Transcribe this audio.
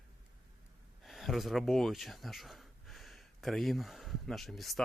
Розграбовуючи нашу країну, наші міста.